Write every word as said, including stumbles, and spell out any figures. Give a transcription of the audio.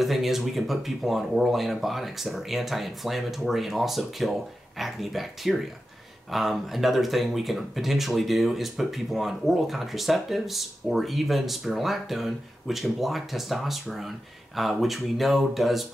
The thing is, we can put people on oral antibiotics that are anti-inflammatory and also kill acne bacteria. Um, another thing we can potentially do is put people on oral contraceptives or even spironolactone, which can block testosterone, uh, which we know does